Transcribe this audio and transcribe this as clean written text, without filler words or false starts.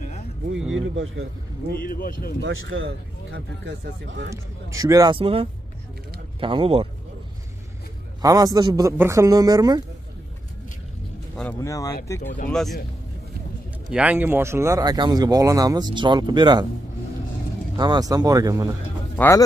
Bu yili boshqa. Bu yili boshqa. Boshqa komplektatsiyasi ham qarang. Tushib berasizmi ha? Kami bor. Hammasida shu bir xil nomermi? Mana buni ham aytdik. Xullas, yangi mashinalar akamizga bog'lanamiz, chiroyli qilib beradi. Hammasidan bor ekan mana. Mayli.